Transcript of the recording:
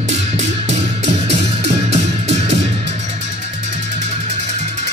(no speech)